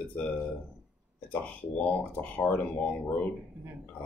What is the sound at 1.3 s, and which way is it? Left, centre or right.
Speech, centre.